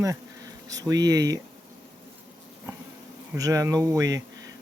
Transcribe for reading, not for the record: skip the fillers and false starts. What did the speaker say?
Своєї вже нової.